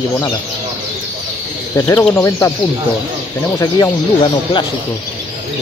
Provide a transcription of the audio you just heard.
Llevó nada. Tercero con 90 puntos. Tenemos aquí a un Lugano clásico.